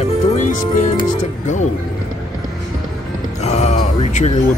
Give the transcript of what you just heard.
Three spins to go. Retrigger would